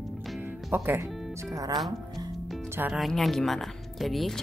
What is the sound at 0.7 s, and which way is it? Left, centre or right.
Speech, right.